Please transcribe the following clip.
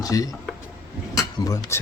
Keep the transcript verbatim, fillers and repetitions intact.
한번.